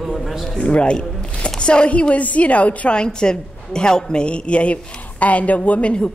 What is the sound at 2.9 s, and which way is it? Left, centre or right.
A woman's voice, centre.